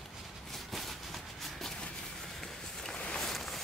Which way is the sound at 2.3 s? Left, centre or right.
Centre.